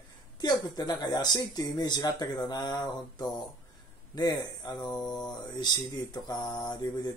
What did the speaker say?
ティアックってなんか安いっていうイメージがあったけどな、本当。ねえ、CD とか DVD。